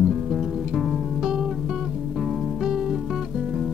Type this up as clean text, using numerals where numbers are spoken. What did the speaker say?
(no speech)